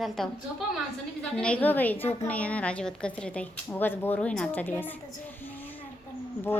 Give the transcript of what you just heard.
चालता. झोपा माणसाने मी जाते. नाही ग बाई, झोप नाही येणार अजिबात. कसरे ताई, उगाच बोर होईन आजचा दिवस. झोप नाही येणार पण. बोर.